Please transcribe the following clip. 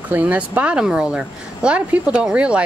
Clean this bottom roller. A lot of people don't realize